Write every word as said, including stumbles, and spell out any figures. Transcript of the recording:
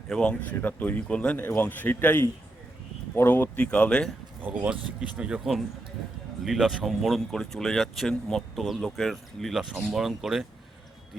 এবং সেটা তৈরি করলেন। এবং সেটাই পরবর্তীকালে ভগবান শ্রীকৃষ্ণ যখন লীলা সম্বরণ করে চলে যাচ্ছেন, মর্ত্য লোকের লীলা সম্বরণ করে।